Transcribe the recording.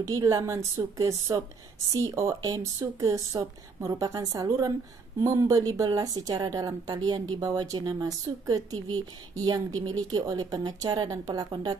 Di laman Suka Shop, COM Suka Shop merupakan saluran membeli belah secara dalam talian di bawah jenama Suka TV yang dimiliki oleh pengacara dan pelakon.